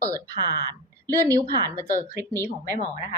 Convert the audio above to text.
ปิดผ่านเลื่อนนิ้วผ่านมาเจอคลิปนี้ของแม่หมอนะคะ